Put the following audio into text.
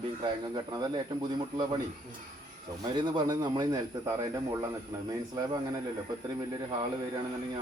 ക്രാങ്കും കെട്ടണതല്ലേ ഏറ്റവും ബുദ്ധിമുട്ടുള്ള പണി. ചുമരെന്ന് പറഞ്ഞത് നമ്മൾ ഈ നിലത്ത് തറേന്റെ മുകളിലാണ് നിൽക്കുന്നത്. മെയിൻ സ്ലാബ് അങ്ങനെയല്ലല്ലോ. ഇപ്പോൾ ഇത്രയും വലിയൊരു ഹാള് വരികയാണെന്നുണ്ടെങ്കിൽ.